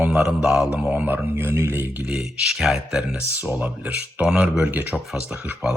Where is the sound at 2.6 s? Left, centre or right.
Centre.